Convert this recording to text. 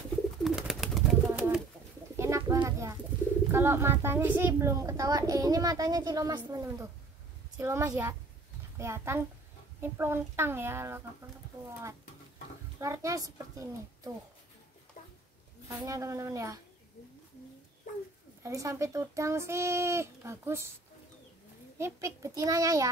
Tuh, teman-teman. Enak banget ya. Kalau matanya sih belum ketahuan. Ini matanya Cilomas teman-teman tuh. Cilomas ya. Kelihatan ini pelontang ya, kalau nggak pelontang. Ularnya seperti ini tuh. Ularnya teman-teman ya. Dari sampai tudang sih bagus. Ini pik betinanya ya.